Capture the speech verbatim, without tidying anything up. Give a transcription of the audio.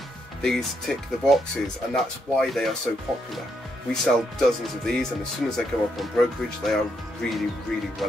These tick the boxes, and that's why they are so popular. We sell dozens of these, and as soon as they come up on brokerage, they are really, really well.